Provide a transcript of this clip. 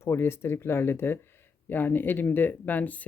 Polyester iplerle de. Yani elimde ben.